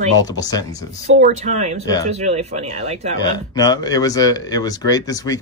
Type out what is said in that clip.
Multiple sentences. 4 times, which was really funny. I liked that one. No, it was great this week.